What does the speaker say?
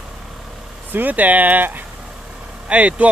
ซื้อแต่ ไอ้ตัว